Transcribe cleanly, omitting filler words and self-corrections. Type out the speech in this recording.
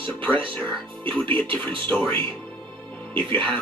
Suppressor, it would be a different story. If you have